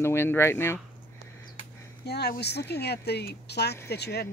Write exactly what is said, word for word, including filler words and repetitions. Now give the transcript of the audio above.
The wind right now. Yeah, I was looking at the plaque that you had.